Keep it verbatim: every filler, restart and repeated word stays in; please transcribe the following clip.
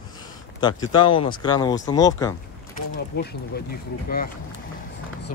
Так, Титан у нас, крановая установка. Полная пошлина в одних руках.